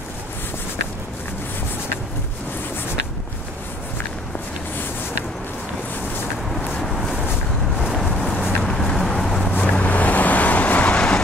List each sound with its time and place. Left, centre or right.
6.8 s a sound: centre
8.1 s vehicle: centre
8.6 s vehicle: centre
9.5 s vehicle: left